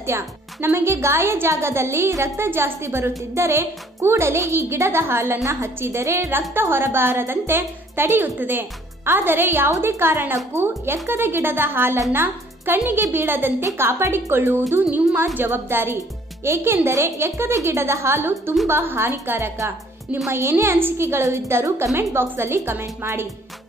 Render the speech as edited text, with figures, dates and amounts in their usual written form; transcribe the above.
ನಮಗೆ ಗಾಯ ಜಾಗದಲ್ಲಿ ರಕ್ತ ಜಾಸ್ತಿ ಬರುತ್ತಿದ್ದರೆ ಕೂಡಲೇ ಈ ಗಿಡದ ಹಾಲನ್ನು ಹಚ್ಚಿದರೆ ರಕ್ತ ಹೊರಬಾರದಂತೆ ತಡೆಯುತ್ತದೆ. ಆದರೆ ಯಾವುದೇ ಕಾರಣಕ್ಕೂ ಎಕ್ಕದ ಗಿಡದ ಹಾಲನ್ನ ಕಣ್ಣಿಗೆ ಬೀಳದಂತೆ ಕಾಪಾಡಿಕೊಳ್ಳುವುದು ನಿಮ್ಮ ಜವಾಬ್ದಾರಿ. ಏಕೆಂದರೆ ಎಕ್ಕದ ಗಿಡದ ಹಾಲು ತುಂಬಾ ಹಾನಿಕಾರಕ. ನಿಮ್ಮ ಏನೇ ಅನಿಸಿಕೆಗಳು ಇದ್ದರೂ ಕಮೆಂಟ್ ಬಾಕ್ಸ್ ಅಲ್ಲಿ ಕಮೆಂಟ್ ಮಾಡಿ.